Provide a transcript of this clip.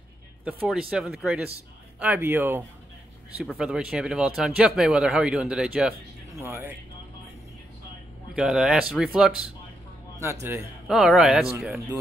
The 47th greatest IBO super featherweight champion of all time, Jeff Mayweather. How are you doing today, Jeff? All right. You got acid reflux? Not today. All right, that's good. I'm doing.